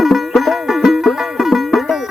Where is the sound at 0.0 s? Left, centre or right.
Centre.